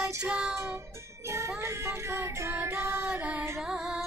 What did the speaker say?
Tanpa kata.